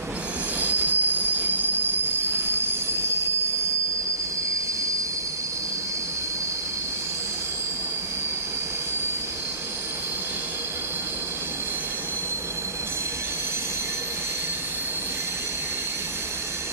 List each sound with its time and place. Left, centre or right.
0.6 s train wheels squealing: right